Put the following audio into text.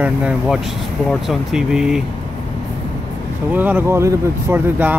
And then watch sports on TV. So we're gonna go a little bit further down.